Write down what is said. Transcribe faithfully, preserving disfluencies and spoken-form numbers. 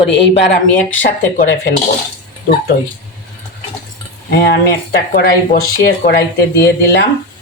এইবার আমি একসাথে করে ফেলবো দুটোই। হ্যাঁ, আমি একটা কড়াই বসিয়ে কড়াইতে দিয়ে দিলাম।